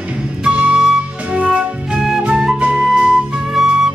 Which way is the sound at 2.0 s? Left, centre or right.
Centre.